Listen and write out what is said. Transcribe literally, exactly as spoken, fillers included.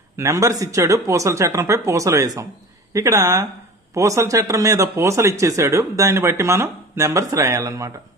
Numbers ఇచ్చాడు, పూసల చట్రంపై పూసలు వేసాం. ఇక్కడ పూసల చట్రం మీద పూసలు ఇచ్చేసాడు, దాన్ని బట్టి మనం నెంబర్స్ రాయాలన్నమాట.